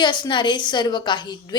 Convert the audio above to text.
असणारे सर्व काही.